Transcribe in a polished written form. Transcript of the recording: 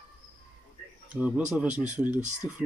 البلاصة فاش نسودي داك السلك.